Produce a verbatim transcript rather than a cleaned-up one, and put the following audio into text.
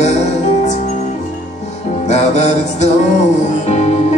Now that it's done.